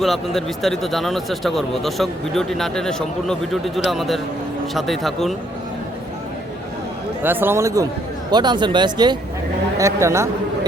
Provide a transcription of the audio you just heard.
আপনাদের বিস্তারিত জানানোর চেষ্টা করব। দর্শক, ভিডিওটি না টেনে সম্পূর্ণ ভিডিওটি জুড়ে আমাদের সাথেই থাকুন। ভাই আসসালামু আলাইকুম। কয়টা আনছেন ভাই আজকে? একটা না?